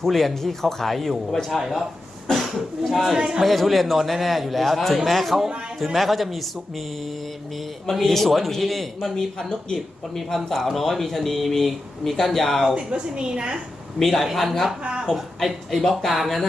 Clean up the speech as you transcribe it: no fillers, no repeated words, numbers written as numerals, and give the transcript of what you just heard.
ทุเรียนที่เขาขายอยู่ ไม่ใช่แล้วไม่ใช่ ไม่ใช่ทุเรียนนนท์แน่ๆอยู่แล้ว ไม่ใช่ ถึงแม้เขาจะมี มัน มีสวนอยู่ที่นี่ มันมีพันธุ์นกหยิบ มันมีพันธุ์สาวน้อย มีชะนี มีก้านยาว ติดวัชนีนะ มีหลายพันธุ์ครับ ผมไอบล็อกกลางนั้น